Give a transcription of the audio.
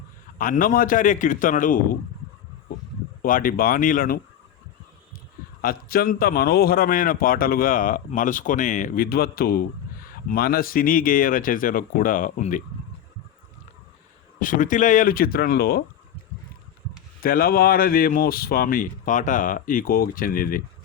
అన్నమాచార్య కీర్తనలు వాటి బాణీలను అత్యంత మనోహరమైన పాటలుగా మలుసుకునే విద్వత్తు మన సినీ గేయ రచయితలకు కూడా ఉంది. శృతిలయలు చిత్రంలో తెలవారదేమో స్వామి పాట ఈ కోవకు చెందింది.